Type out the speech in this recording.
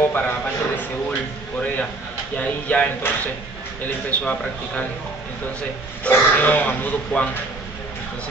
Para la parte de Seúl, Corea, y ahí ya entonces él empezó a practicar. Entonces se unió a Mudo Kwan. Entonces